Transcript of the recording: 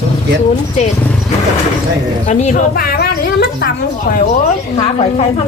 07 อันนี้รถ เขามาว่าเนี่ยมันต่ำข่อยโอ้ยขาข่อยใครท่าน